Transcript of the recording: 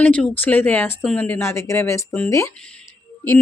నుంచి హుక్స్లు అయితే వేస్తుందండి, నా దగ్గరే వేస్తుంది.